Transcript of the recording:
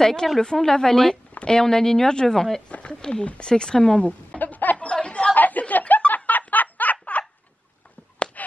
Ça éclaire le fond de la vallée et on a les nuages devant. Ouais, c'est très très beau. C'est extrêmement beau.